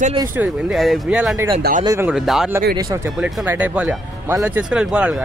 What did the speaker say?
అసలు వేస్ట్ వినాలంటే ఇక్కడ దారిలో అనుకోండి, దారిలోకి పెట్టేసిన చెప్పులు పెట్టుకొని రైట్ అయిపోవాలి, మళ్ళీ వచ్చేసుకుని వెళ్ళిపోవాలి.